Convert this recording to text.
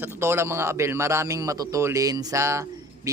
Sa totoo lang mga Abel, maraming matutulin sa